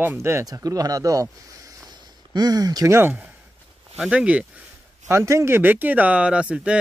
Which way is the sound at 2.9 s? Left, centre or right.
Right.